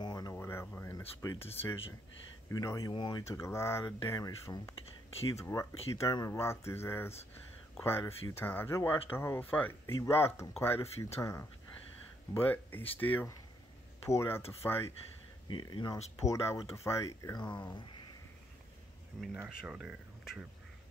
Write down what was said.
Won or whatever in the split decision. You know he won. He took a lot of damage from Keith Thurman. Rocked his ass quite a few times. I just watched the whole fight. He rocked him quite a few times, but he still pulled out the fight. You know, pulled out with the fight. Let me not show that. I'm tripping.